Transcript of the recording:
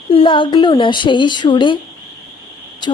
লাগলো না সেই সুরে।